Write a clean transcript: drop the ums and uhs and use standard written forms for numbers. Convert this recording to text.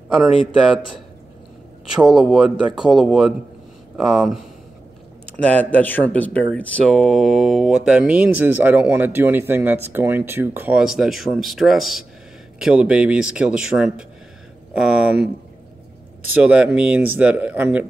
Underneath that cholla wood, that cholla wood, that shrimp is buried. So what that means is I don't want to do anything that's going to cause that shrimp stress, kill the babies, kill the shrimp. So that means that I'm